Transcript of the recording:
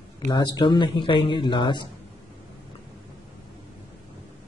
Last term नहीं कहेंगे, last.